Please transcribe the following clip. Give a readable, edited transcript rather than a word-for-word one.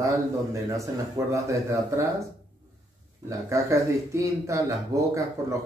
Donde nacen las cuerdas desde atrás. La caja es distinta, las bocas por lo